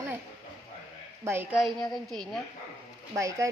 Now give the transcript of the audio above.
Này. 7 cây nha các anh chị nhé. 7 cây.